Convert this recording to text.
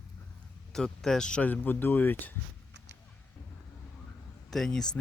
Тут теж щось будують. Тенісний.